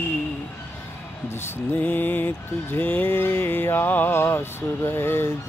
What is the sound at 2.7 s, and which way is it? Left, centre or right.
Speech, left.